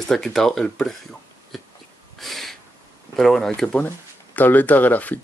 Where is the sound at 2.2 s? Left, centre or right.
Centre.